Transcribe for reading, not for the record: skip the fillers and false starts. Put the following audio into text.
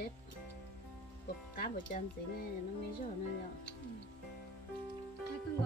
Cục cá bộ chân gì này nó mới rồi này rồi.